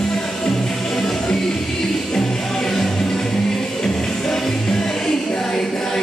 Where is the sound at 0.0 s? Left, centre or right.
Centre.